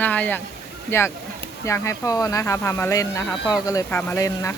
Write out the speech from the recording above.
นะคะอยากให้พ่อนะคะ พามาเล่นนะคะ พ่อก็เลยพามาเล่นนะคะ